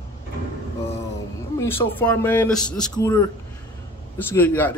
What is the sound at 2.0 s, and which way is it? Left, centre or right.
Speech, centre.